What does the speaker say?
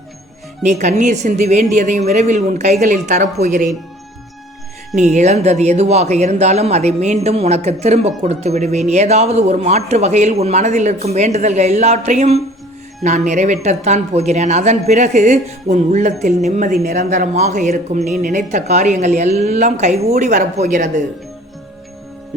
நீ கண்ணீர் சிந்தி வேண்டியதையும் விரைவில் உன் கைகளில் தரப்போகிறேன். நீ இழந்தது எதுவாக இருந்தாலும் அதை மீண்டும் உனக்கு திரும்ப கொடுத்து விடுவேன். ஏதாவது ஒரு மாற்று வகையில் உன் மனதில் இருக்கும் வேண்டுதல்கள் எல்லாற்றையும் நான் நிறைவேற்றத்தான் போகிறேன். அதன் பிறகு உன் உள்ளத்தில் நிம்மதி நிரந்தரமாக இருக்கும். நீ நினைத்த காரியங்கள் எல்லாம் கைகூடி வரப்போகிறது.